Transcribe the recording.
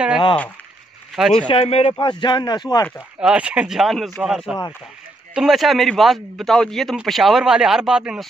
हाँ। अच्छा। उस टाइम मेरे पास जान नसवार था। अच्छा, जान नसवार था। तुम अच्छा मेरी बात बताओ, ये तुम पेशावर वाले हर बात में।